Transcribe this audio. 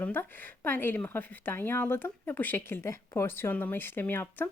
Ben elimi hafiften yağladım ve bu şekilde porsiyonlama işlemi yaptım.